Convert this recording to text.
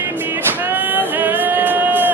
Michele.